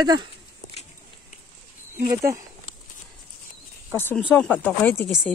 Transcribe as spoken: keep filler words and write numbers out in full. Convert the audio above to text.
Ta. Beta. Kasum som khat to kai ti ki se.